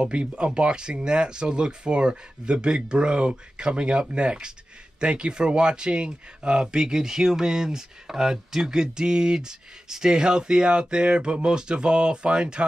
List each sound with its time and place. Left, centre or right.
0.0 s speech: right